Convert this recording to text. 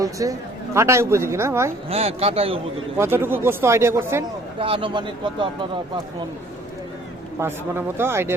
বলছে কাটাই উপযোগী না ভাই? হ্যাঁ, কাটাই উপযোগী। কতটুকু গোস্ত আইডিয়া করছেন? এটা আনুমানিক কত আপনারা 5 মণ। 5 মনের মতো আইডিয়া।